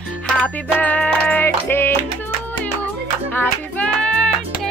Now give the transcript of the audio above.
Happy birthday to you. Happy birthday.